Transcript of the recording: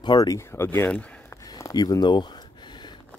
Party again, even though